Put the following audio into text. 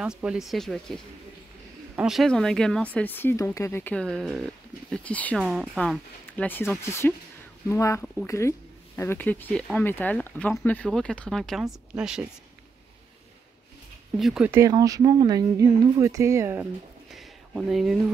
Pour les sièges baquets. En chaise, on a également celle-ci, donc avec le tissu enfin l'assise en tissu, noir ou gris, avec les pieds en métal, 29,95 € la chaise. Du côté rangement, on a une nouveauté.